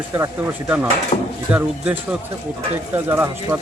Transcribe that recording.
পরিষ্কার রাখতে হবে সেটা নয়, এটার উদ্দেশ্য হচ্ছে প্রত্যেকটা যারা হাসপাতাল।